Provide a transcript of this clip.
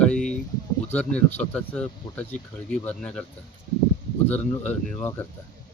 सकाळी स्वतःचं पोटाची खळगी भरण्याकरता, उदरनिर्वाह करता.